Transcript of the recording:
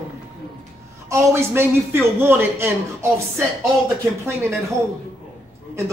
Always made me feel wanted and offset all the complaining at home.